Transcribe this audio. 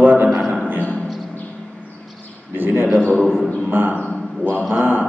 Dan anaknya. Di sini ada huruf ma, wa ma.